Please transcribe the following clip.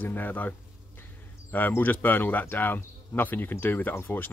In there though. We'll just burn all that down. Nothing you can do with it, unfortunately.